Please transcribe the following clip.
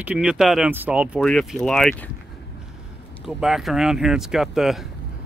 You can get that installed for you if you like. Go back around here. It's got the